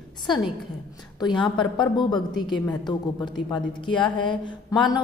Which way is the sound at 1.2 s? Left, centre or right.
Centre.